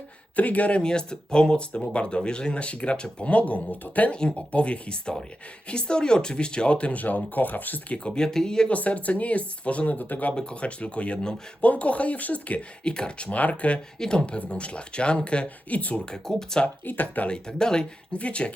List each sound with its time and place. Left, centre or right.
0.3 s speech: left
0.8 s speech: left
4.1 s speech: left
7.9 s speech: left
8.7 s speech: left
10.3 s speech: left
12.8 s speech: left
13.3 s speech: left
14.0 s speech: left
15.4 s speech: left
16.0 s speech: centre
16.8 s speech: left
17.2 s speech: left
18.2 s speech: left